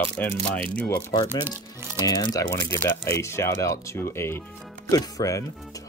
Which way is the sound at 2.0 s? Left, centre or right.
Left.